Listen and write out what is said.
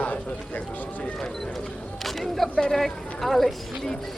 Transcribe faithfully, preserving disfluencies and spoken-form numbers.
Dzień dobry, ale ślicznie.